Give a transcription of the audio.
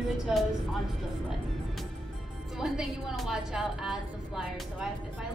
The toes onto the foot. So one thing you want to watch out as the flyer, so if I